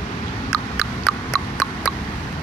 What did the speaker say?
(no speech)